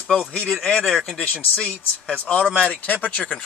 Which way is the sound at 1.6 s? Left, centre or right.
Left.